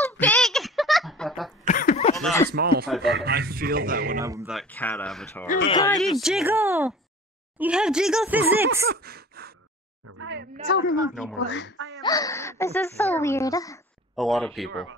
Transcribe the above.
Big. This is small. I feel that when I'm that cat avatar. Oh god, you jiggle! You have jiggle physics! So many people. This is so weird. A lot of people.